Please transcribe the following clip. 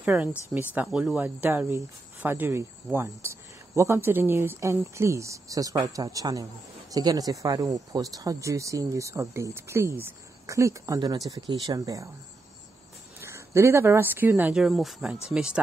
Parent Mr. Oluwadare Faduri wants. Welcome to the news and please subscribe to our channel to get notified when we post hot juicy news updates. Please click on the notification bell. The leader of the Rescue Nigeria Movement, Mr.